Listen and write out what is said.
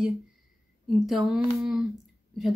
Então, já